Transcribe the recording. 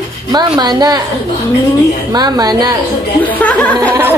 Mama na. Mama na.